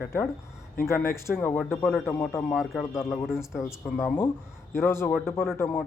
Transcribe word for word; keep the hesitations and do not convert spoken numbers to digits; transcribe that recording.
ఇంకా నెక్స్ట్ ఇంకా Vaddipalli tomato market ధరల గురించి తెలుసుకుందాము. ఈరోజు వడ్డిపల్లి టమోటా.